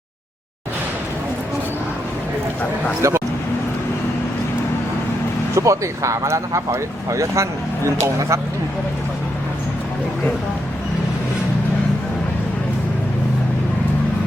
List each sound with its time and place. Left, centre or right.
3.0 s speech: right
5.5 s speech: right